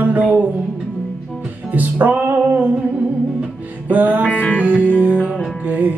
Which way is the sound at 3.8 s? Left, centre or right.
Right.